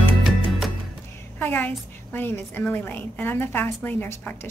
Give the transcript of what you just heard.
Hi guys, my name is Emily Lane and I'm the Fastlane Nurse Practitioner.